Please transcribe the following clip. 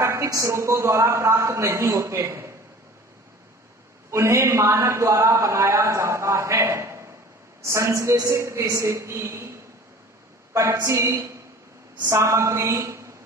प्राकृतिक स्रोतों द्वारा प्राप्त नहीं होते हैं, उन्हें मानव द्वारा बनाया जाता है। संश्लेषित रेशे की कच्ची सामग्री।